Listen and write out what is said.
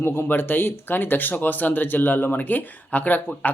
ముఖం పడతాయి. కానీ దక్షిణ కోస్తాంధ్ర జిల్లాల్లో మనకి అక్కడ.